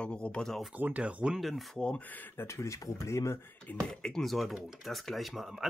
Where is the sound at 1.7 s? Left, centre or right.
Left.